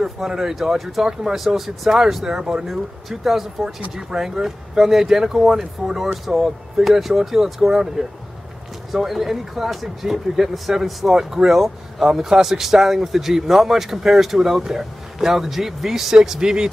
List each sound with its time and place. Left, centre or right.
0.0 s speech: centre
2.6 s speech: centre
8.0 s speech: right
8.9 s speech: centre